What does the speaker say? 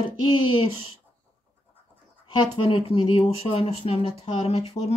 És 75 millió, sajnos nem lett három egyforma.